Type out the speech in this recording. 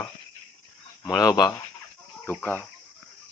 मळबा, धुका.